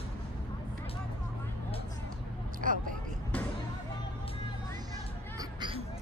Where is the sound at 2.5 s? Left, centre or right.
Right.